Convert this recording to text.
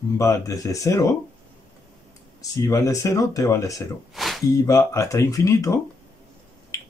Va desde 0, si vale 0, t vale 0. Y va hasta infinito.